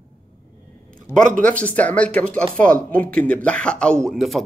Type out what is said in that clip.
برضه نفس استعمال كبسولة الأطفال، ممكن نبلعها أو نفض.